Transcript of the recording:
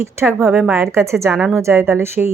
ঠিকঠাকভাবে মায়ের কাছে জানানো যায়, তাহলে সেই।